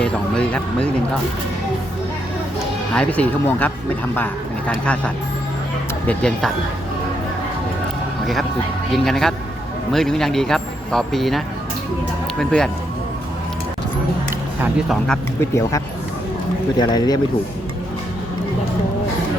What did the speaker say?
สองมื้อครับ มื้อหนึ่งก็ หายไป4 ชั่วโมงครับ ไม่ทำบาปในการฆ่าสัตว์ เบียดเบียนสัตว์ โอเคครับกินกันนะครับ มื้อหนึ่งยังดีครับ ต่อปีนะ เพื่อนๆชามที่สองครับก๋วยเตี๋ยวครับก๋วยเตี๋ยวอะไรเรียกไม่ถูก